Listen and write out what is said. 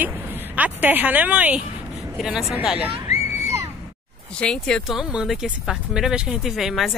A terra, né, mãe? Tirando a sandália. Gente, eu tô amando aqui esse parque. Primeira vez que a gente vem, mas